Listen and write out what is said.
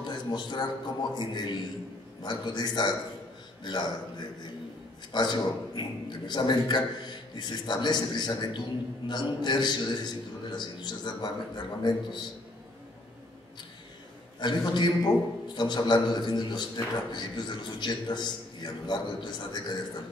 Es mostrar cómo en el marco del espacio de Mesoamérica se establece precisamente un tercio de ese cinturón de las industrias de armamentos. Al mismo tiempo, estamos hablando de fines de los 70, principios de los 80 y a lo largo de toda esta década hasta el